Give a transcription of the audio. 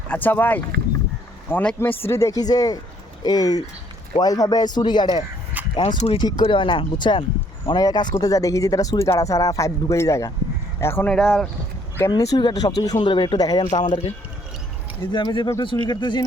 আচ্ছা ভাই, অনেক মিস্ত্রি দেখি যে এই কয়েল ভাবে চুরি কাটে, এখন চুরি ঠিক করে হয় না, বুঝছেন? অনেকে কাজ করতে যায় দেখি যে তারা চুরি কাটা ছাড়া পাইপ ঢুকে জায়গা। এখন এটার কেমনি চুরি কাটে সবচেয়ে সুন্দর হবে একটু দেখা যান তো আমাদেরকে। এই যে আমি যে পাইপটা চুরি করতেছি।